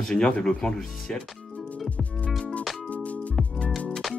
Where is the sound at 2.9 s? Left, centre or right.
Left.